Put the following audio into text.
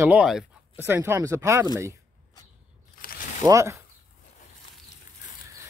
Alive. At the same time, it's a part of me. Right?